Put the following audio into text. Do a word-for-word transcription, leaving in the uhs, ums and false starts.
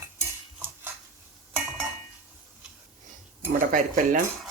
നമ്മുടെ പരിപ്പെല്ലാം.